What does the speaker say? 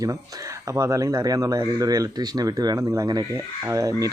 അപ്പോൾ അതല്ലെങ്കിൽ അറിയാമെന്നുള്ള ഏതെങ്കിലും ഒരു ഇലക്ട്രീഷ്യനെ വിട്ട് വേണം നിങ്ങൾ അങ്ങനെയൊക്കെ മീറ്റർ.